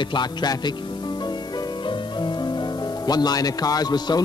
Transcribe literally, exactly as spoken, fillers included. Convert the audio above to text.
O'clock traffic. One line of cars was so